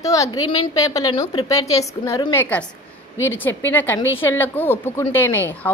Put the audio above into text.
Agreement పేపర్లను prepare చేసుకున్నారు makers. వీరు చెప్పిన కండిషన్లకు ఒప్పుకుంటేనే.